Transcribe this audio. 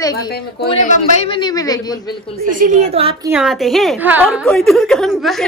वाकई में कोई नहीं पूरे बम्बई में नहीं मिलेगी। बिल्कुल बिल्कुल सही। इसीलिए तो आपके यहाँ आते हैं। हाँ। और कोई दुकान।